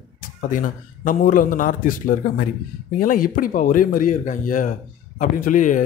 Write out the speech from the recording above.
பார்த்தீங்கன்னா நம்ம ஊரில் வந்து நார்த் ஈஸ்ட்டில் இருக்க மாதிரி இவங்கெல்லாம் எப்படிப்பா ஒரே மாதிரியே இருக்காங்க அப்படின்னு சொல்லி.